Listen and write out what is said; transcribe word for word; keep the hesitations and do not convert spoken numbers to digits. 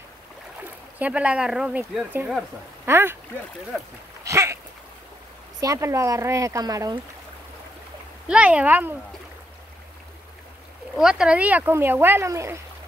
Siempre la agarró mi... Pierque garza. ¿Ah? Pierque garza. Siempre lo agarró ese camarón. Lo llevamos. Otro día con mi abuelo, mira.